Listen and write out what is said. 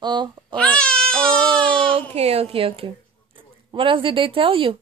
Oh, okay. What else did they tell you?